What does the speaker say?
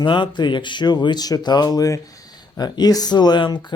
Знати, якщо ви читали і Силенка,